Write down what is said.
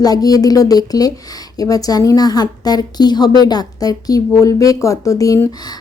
লাগিয়ে দিল দেখলে। এবার জানি না হাতটার কি হবে, ডাক্তার কি বলবে, কতদিন।